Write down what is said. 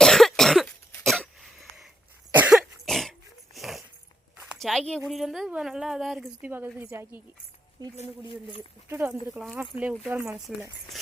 ஜாக்கியை கூட்டிகிட்டு வந்து இப்போ நல்லா இதாக இருக்குது சுற்றி பார்க்கறதுக்கு. ஜாக்கிக்கு வீட்டிலேருந்து கூட்டிகிட்டு வந்தது, விட்டுட்டு வந்திருக்கலாம், பிள்ளைய விட்டு வர மனசு இல்லை.